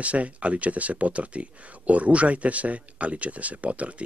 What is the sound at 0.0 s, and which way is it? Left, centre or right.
Speech, right.